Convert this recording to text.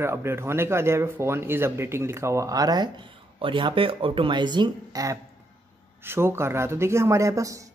Update होने के बाद यहाँ पे phone is updating लिखा हुआ आ रहा है और यहाँ पे optimising app show कर रहा है। तो देखिए हमारे यहाँ पे।